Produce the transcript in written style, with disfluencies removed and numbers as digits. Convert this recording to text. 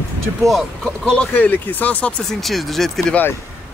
Tipo, ó, coloca ele aqui, só pra você sentir do jeito que ele vai.